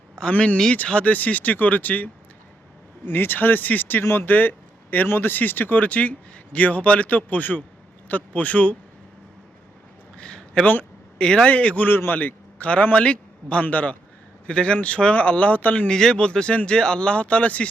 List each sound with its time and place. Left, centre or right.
0.3 s speech: left
3.1 s speech: left
4.0 s a man's voice: left
4.3 s speech: left
10.2 s a sound: centre
11.2 s speech: centre
11.9 s a man's voice: left
12.2 s a man's voice: left
15.9 s speech: centre